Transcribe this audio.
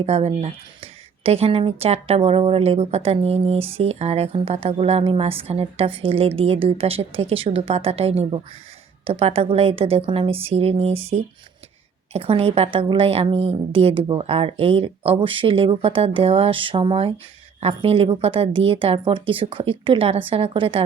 পাবেন না। তো এখানে আমি 4টা বড় বড় লেবু পাতা নিয়ে নিয়েছি। আর এখন পাতাগুলো আমি মাঝখানেরটা ফেলে দিয়ে দুই পাশের থেকে শুধু পাতাটাই নিব। তো পাতাগুলো এই তো দেখুন আমি ছিঁড়ে নিয়েছি। এখন এই পাতাগুলাই আমি দিয়ে দেব। আর এই অবশ্যই লেবু পাতা দেওয়ার সময় আপনি লেবু পাতা দিয়ে তারপর কিছু একটু লাড়াচাড়া করে।